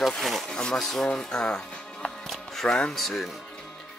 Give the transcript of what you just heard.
Got from Amazon France, and